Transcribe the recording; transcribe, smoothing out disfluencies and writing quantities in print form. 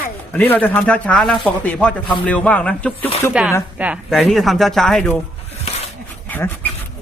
อันนี้เราจะทำช้าๆนะ ปกติพ่อจะทำเร็วมากนะ จุ๊บจุ๊บจุ๊บเลยนะ จ้ะ แต่อันนี้จะทำช้าๆให้ดูนะ